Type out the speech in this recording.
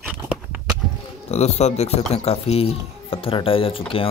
तो दोस्तों आप देख सकते हैं काफ़ी पत्थर हटाए जा चुके हैं।